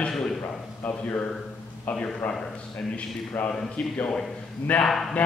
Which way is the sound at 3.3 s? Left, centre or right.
Left.